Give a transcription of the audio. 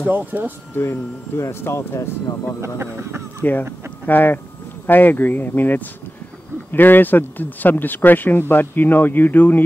Stall test? Doing a stall test, you know, above the runway. Yeah, I agree. I mean, there is some discretion, but you know, you do need.